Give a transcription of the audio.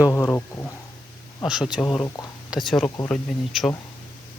Цього року. А що цього року? Та цього року вроді нічого.